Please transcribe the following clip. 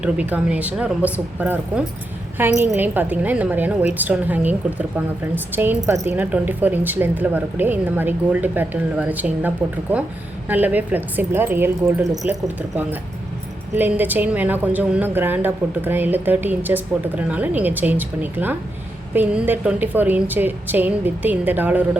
Ruby காம்பினேஷனாக ரொம்ப சூப்பராக இருக்கும். ஹேங்கிங்லேயும் பார்த்தீங்கன்னா இந்த மாதிரியான white stone hanging கொடுத்துருப்பாங்க ஃப்ரெண்ட்ஸ். செயின் பார்த்தீங்கன்னா 24 இன்ச் லென்த்தில் வரக்கூடிய இந்த மாதிரி கோல்டு பேட்டர்னில் வர செயின் தான் போட்டிருக்கோம். நல்லாவே ஃப்ளெக்சிபிளாக ரியல் கோல்டு லுக்கில் கொடுத்துருப்பாங்க. இல்லை இந்த செயின் வேணால், கொஞ்சம் இன்னும் கிராண்டாக போட்டுக்கிறேன், இல்லை 30 இன்ச்சஸ் போட்டுக்கிறனால நீங்கள் சேஞ்ச் பண்ணிக்கலாம். இப்போ இந்த 24 inch chain with இந்த டாலரோட.